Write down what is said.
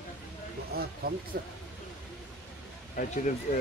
Ah, kommt sie. Hadi.